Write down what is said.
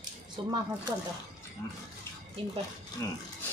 สมมาพาควรจ้ะ อิ่มไป